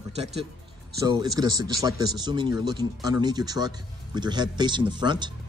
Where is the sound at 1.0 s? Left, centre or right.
Centre.